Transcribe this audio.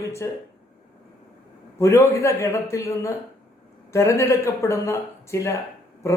പുരോഹിത ഗണത്തിൽ നിന്ന് തെരഞ്ഞെടുക്കപ്പെടുന്ന ചില.